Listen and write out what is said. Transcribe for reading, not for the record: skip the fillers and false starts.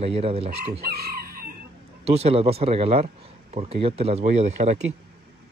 Playera de las tuyas. Tú se las vas a regalar porque yo te las voy a dejar aquí.